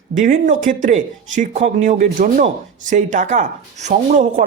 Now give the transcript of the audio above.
বিভিন্ন ক্ষেত্রে শিক্ষক নিয়োগের জন্য সেই টাকা সংগ্রহ করা।